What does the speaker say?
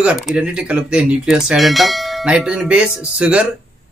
ఈ రెండింటిని కలిపితే న్యూక్లియోసైడ్ అంటాం. Nitrogen base, sugar.